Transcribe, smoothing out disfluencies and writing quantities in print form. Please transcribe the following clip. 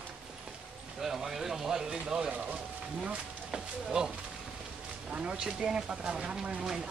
Bueno, más que vino mujer linda hoy a la hora. No. No. La noche tiene para trabajar Manuel.